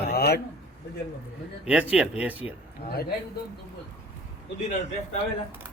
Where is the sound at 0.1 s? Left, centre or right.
Left.